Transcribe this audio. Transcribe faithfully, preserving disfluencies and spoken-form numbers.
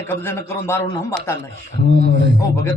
કબજે ન કરો, મારું નામ માતા નહીં. હું ભગત.